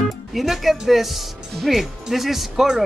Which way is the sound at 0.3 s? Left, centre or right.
Centre.